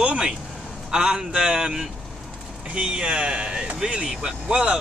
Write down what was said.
Me. And he really went well out.